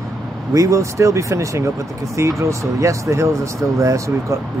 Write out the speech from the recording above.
We will still be finishing up at the cathedral, so yes, the hills are still there, so we've